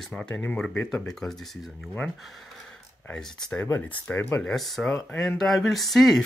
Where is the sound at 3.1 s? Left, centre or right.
Centre.